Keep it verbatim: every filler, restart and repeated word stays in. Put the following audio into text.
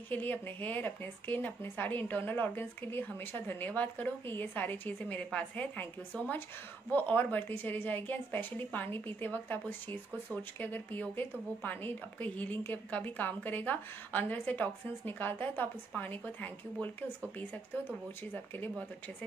के लिए, अपने हेयर, अपने स्किन, अपने सारे इंटरनल ऑर्गन्स के लिए हमेशा धन्यवाद करो कि ये सारी चीज़ें मेरे पास है, thank you so much. वो और बढ़ती चली जाएगी। एंड स्पेशली पानी पीते वक्त आप उस चीज़ को सोच के अगर पियोगे तो वो पानी आपके हीलिंग के का भी काम करेगा, अंदर से टॉक्सिन्स निकालता है। तो आप उस पानी को thank you बोल के उसको पी सकते हो, तो वो चीज़ आपके लिए बहुत अच्छे से।